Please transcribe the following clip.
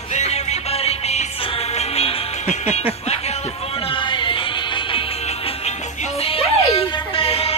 Okay.